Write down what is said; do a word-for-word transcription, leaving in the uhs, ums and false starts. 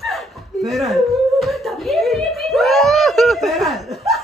Peral. Peral.